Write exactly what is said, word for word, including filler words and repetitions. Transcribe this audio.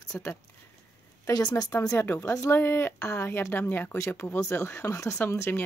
Chcete. Takže jsme tam s Jardou vlezli a Jarda mě jakože povozil. Ono to samozřejmě.